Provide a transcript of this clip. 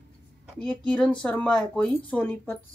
ये किरण शर्मा है कोई सोनीपत।